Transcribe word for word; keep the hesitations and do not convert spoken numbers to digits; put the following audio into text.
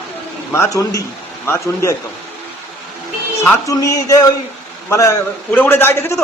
মা চণ্ডী, মা চণ্ডী একদম। শাকচুন্নি যে ওই মানে উড়ে উড়ে যায়, দেখেছো তো?